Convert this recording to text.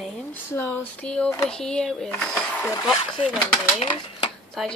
Names. So see over here is the boxes and names. So I